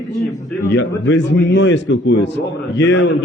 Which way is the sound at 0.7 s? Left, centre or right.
Left.